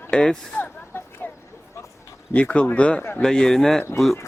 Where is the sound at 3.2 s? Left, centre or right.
Centre.